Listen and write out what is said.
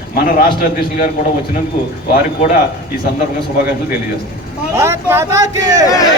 మన రాష్ట్ర అధ్యక్షులు గారు కూడా వచ్చినందుకు వారికి కూడా ఈ సందర్భంగా శుభాకాంక్షలు తెలియజేస్తాం. భారత్ మాతా కీ.